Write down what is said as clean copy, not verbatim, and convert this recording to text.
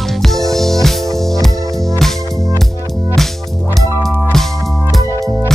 (no speech)